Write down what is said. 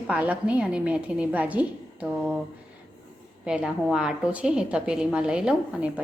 પાલકની અને મેથીની ભાજી. તો પહેલાં હું આ આટો છે એ તપેલીમાં લઈ લઉં અને.